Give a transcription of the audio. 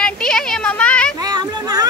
Aunty है, ये मामा है। हम लोग।